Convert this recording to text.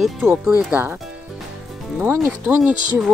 Теплые, да. Но никто ничего.